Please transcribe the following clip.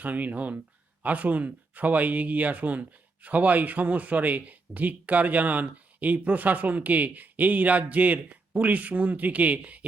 সামিল হন। আসুন, সবাই এগিয়ে আসুন, সবাই সমস্বরে ধিক্কার জানান এই প্রশাসনকে, এই রাজ্যের পুলিশ মন্ত্রীকে।